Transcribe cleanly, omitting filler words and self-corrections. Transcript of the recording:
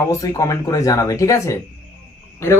অবশ্যই কমেন্ট করে জানাবে, ঠিক আছে? এরকম।